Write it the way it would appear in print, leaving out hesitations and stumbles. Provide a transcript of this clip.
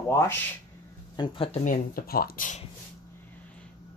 Wash and put them in the pot.